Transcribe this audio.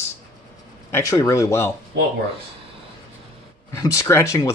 Actually really well. What works? I'm scratching with